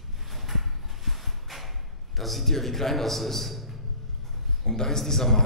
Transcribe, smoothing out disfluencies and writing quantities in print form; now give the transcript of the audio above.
Da seht ihr, wie klein das ist. Und da ist dieser Mann.